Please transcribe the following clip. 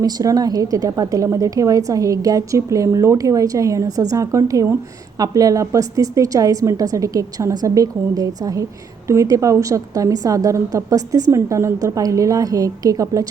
मिश्रण आहे ते त्या पातेल्यामध्ये ठेवायचं आहे. गॅसची फ्लेम लो ठेवायची आहे आणि असं झाकण ठेवून आपल्याला 35 ते 40 मिनिटासाठी केक छान असा बेक होऊन द्यायचा आहे. तुम्ही ते पाहू शकता, मी साधारणतः 35 मिनिटानंतर पाहिलेला आहे केक आपला.